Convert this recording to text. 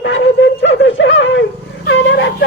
12 জন সদস্য হয়। আমার একটা।